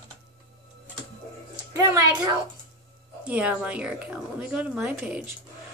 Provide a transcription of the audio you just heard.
You're on my account? Yeah, I'm on your account. Let me go to my page.